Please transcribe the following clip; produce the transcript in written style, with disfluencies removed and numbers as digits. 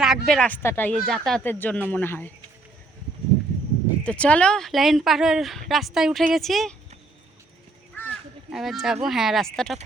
রাখবে রাস্তাটা এই যাতায়াতের জন্য মনে হয়। তো চলো, লাইন পার হয়ে রাস্তায় উঠে গেছি, এবার যাবো। হ্যাঁ, রাস্তাটা।